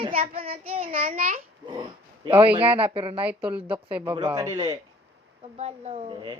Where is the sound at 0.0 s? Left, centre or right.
Right.